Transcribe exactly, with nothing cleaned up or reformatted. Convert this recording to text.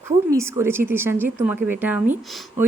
খুব মিস করেছি তৃষানজিৎ তোমাকে বেটা আমি। ওই।